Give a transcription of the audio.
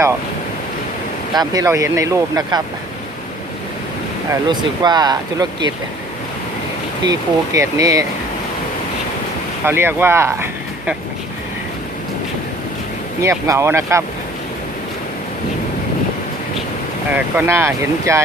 ว ตามที่เราเห็นในรูปนะครับ รู้สึกว่าธุรกิจ ที่ภูเก็ตนี่ เขาเรียกว่า เงียบเหงานะครับ ก็น่าเห็นใจ